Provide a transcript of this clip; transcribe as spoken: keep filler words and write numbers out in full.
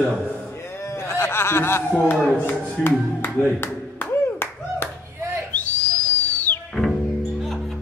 Before it's too late.